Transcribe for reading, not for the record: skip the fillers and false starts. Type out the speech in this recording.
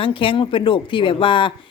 นังแข็งมันเป็นโรคที่แบบว่า